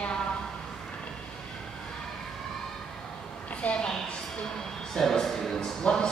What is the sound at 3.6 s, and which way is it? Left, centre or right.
Speech, left.